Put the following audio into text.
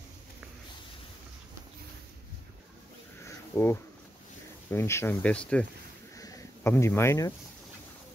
Oh, Böhnstein Beste. Haben die meine?